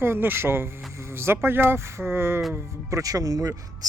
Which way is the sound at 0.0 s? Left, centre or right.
Right.